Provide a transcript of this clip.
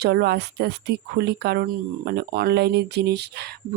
চলো আস্তে আস্তে খুলি, কারণ মানে অনলাইনের জিনিস।